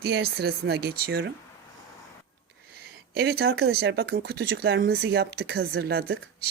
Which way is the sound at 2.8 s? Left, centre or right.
Right.